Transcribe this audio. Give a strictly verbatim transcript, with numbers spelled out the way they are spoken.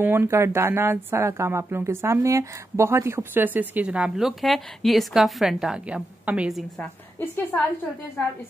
का दाना सारा काम आप लोगों के सामने है। बहुत ही खूबसूरत से इसकी जनाब लुक है। ये इसका फ्रंट आ गया अमेजिंग सा। इसके साथ ही चलते हैं जनाब।